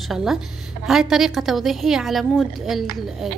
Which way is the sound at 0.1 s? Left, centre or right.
Centre.